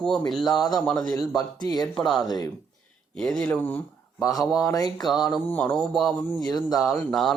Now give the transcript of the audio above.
பக்குவம் இல்லாத மனதில் பக்தி ஏற்படாது. எதிலும் பகவானை காணும் மனோபாவம் இருந்தால்.